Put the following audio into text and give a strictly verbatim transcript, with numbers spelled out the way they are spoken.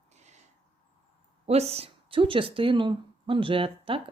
Ось цю частину манжет, так,